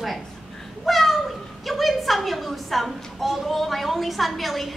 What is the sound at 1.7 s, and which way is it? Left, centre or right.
A woman's voice, centre.